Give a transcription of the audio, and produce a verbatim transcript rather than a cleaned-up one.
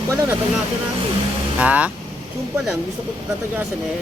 Wala, natagasan na ako. Ha? Yung pa lang, gusto ko tatagasan eh.